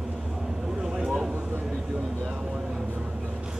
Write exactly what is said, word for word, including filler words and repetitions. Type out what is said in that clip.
Well, we're gonna be doing that one and then we're gonna.